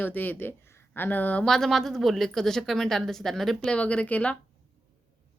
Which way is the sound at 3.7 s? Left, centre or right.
Left.